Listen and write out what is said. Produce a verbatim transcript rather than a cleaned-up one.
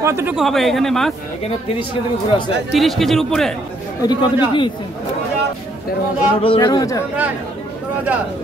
কতটুকু হবে এখানে মাছ? এখানে তিরিশ কেজির উপরে আছে। তিরিশ কেজির উপরে। এটি কত বিক্রি হচ্ছে? তেরো হাজার।